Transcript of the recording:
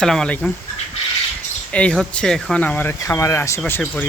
আসসালামু আলাইকুম। এই হচ্ছে এখন আমার খামারের আশেপাশের পরিবেশ।